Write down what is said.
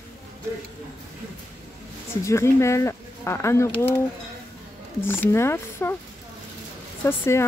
C'est du Rimmel à 1,19 €. Ça, c'est